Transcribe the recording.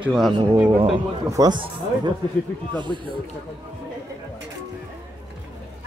Nou an Frans. Ok.